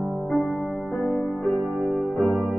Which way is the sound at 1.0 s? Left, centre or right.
Centre.